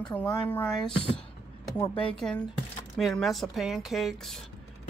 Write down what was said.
Lime rice, more bacon, made a mess of pancakes.